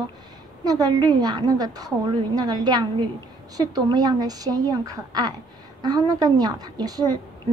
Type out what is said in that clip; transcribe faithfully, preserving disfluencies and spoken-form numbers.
那个绿啊，那个透绿，那个亮绿，是多么样的鲜艳可爱。然后那个鸟它也是。